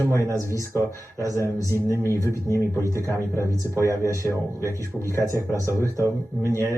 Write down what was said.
Moje nazwisko razem z innymi wybitnymi politykami prawicy pojawia się w jakichś publikacjach prasowych, to mnie